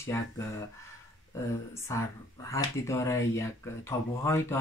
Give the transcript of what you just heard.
یک سرحدی داره، یک تابوهایی داره.